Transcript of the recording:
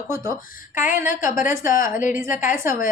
होतो. काय आहे ना, बऱ्याच लेडीजला काय सवय.